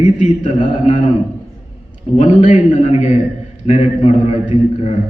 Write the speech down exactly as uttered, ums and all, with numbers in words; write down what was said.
ರೀತಿ ಇತ್ತಲ್ಲ, ನಾನು ಒನ್ ಲೈನ್ ನನಗೆ ನೆರೇಟ್ ಮಾಡಿದ್ರು, I think.